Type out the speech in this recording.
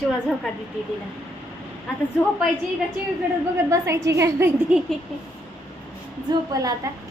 शिवा झोका देते तिला. आता झोपायची का चिवीकडे बघत बसायची काय माहिती. झोपल आता.